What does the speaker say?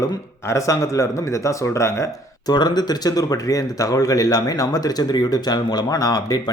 அரசாங்கத்தில் இருந்தும் இதை தான் சொல்கிறாங்க. தொடர்ந்து திருச்செந்தூர் பற்றிய இந்த தகவல்கள் எல்லாமே நம்ம திருச்செந்தூர் யூடியூப் சேனல் மூலமாக நான் அப்டேட்.